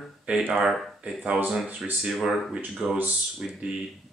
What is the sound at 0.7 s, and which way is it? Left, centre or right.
Speech, centre.